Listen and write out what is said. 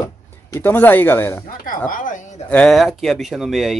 E estamos aí, galera. Tem uma cavala ainda. É, aqui a bicha no meio aí.